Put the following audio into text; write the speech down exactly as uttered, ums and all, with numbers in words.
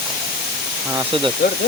हा, असं धर.